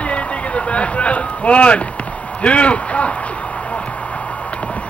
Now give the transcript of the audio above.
Anything in the background? 1, 2.